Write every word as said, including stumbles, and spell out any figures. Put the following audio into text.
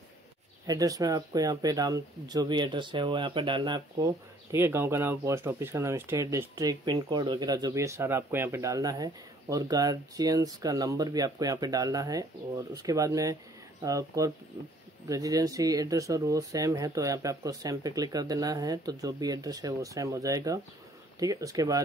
Address में आपको यहाँ पे राम जो भी एड्रेस है वो यहाँ पे डालना है आपको, ठीक है। गांव का नाम, पोस्ट ऑफिस का नाम, state, district, pin code वगैरह जो भी है सारा आपको यहाँ पे डालना है। और गार्जियंस का नंबर भी आपको यहाँ पे डालना है। और उसके बाद में रेजिडेंसी एड्रेस और वो सेम है तो यहाँ पे आपको सेम पे क्लिक कर देना है, तो जो भी एड्रेस है वो सेम हो जाएगा, ठीक है। उसके बाद।